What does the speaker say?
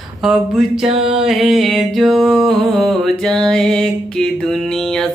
अब चाहे जो हो जाए कि दुनिया।